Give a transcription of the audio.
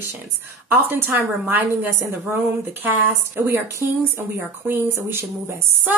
Oftentimes reminding us in the room, the cast, that we are kings and we are queens and we should move as such.